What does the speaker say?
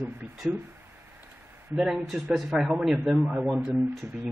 it will be 2. Then I need to specify how many of them I want them to be